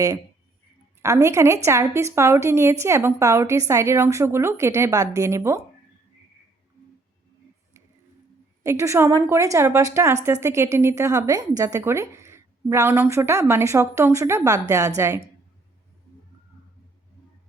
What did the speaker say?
আমি এখানে 4 পিস পাউরুটি নিয়েছি এবং পাউরুটির সাইডের অংশগুলো কেটে বাদ দিয়ে নিব। একটু সমান করে চারপাশটা আস্তে আস্তে কেটে নিতে হবে, যাতে করে ব্রাউন অংশটা মানে শক্ত অংশটা বাদ দেওয়া যায়।